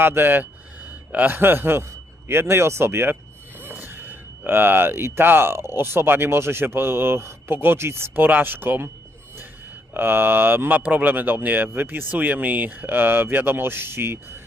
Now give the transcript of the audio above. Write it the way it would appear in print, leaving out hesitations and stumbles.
Radę jednej osobie i ta osoba nie może się pogodzić z porażką. Ma problemy do mnie, wypisuje mi wiadomości.